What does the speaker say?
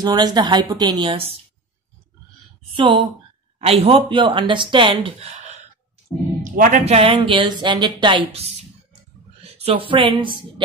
Known as the hypotenuse. So I hope you understand what are triangles and their types. So friends,